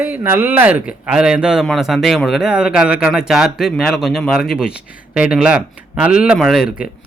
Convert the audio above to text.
நல்லா இருக்குது, அதில் எந்த விதமான சந்தேகமும் கிடையாது. அதற்கான சார்ட்டு மேலே கொஞ்சம் மறைஞ்சி போச்சு. ரைட்டுங்களா? நல்ல மழை இருக்குது.